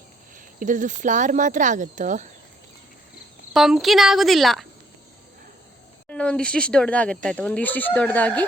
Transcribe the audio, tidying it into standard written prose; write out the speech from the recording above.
ಇದ್ರದ್ದು ಫ್ಲವರ್ ಮಾತ್ರ ಆಗುತ್ತೆ, ಪಂಪ್ಕಿನ್ ಆಗೋದಿಲ್ಲ. ಒಂದಿಷ್ಟಿಷ್ಟು ದೊಡ್ಡದಾಗುತ್ತೆ ಆಯ್ತಾ, ಒಂದಿಷ್ಟಿಷ್ಟು ದೊಡ್ಡದಾಗಿ.